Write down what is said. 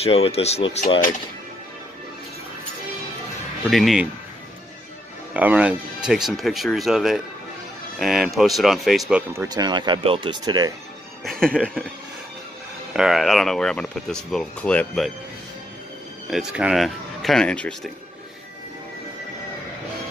Show what this looks like. Pretty neat. I'm gonna take some pictures of it and post it on Facebook and pretend like I built this today. All right, I don't know where I'm gonna put this little clip, but it's kind of interesting.